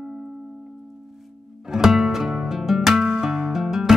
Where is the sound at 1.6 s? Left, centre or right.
Centre.